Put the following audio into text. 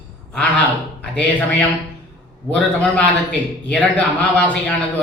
ஆனால் அதே சமயம் ஒரு தமிழ் மாதத்தில் 2 அமாவாசையானது.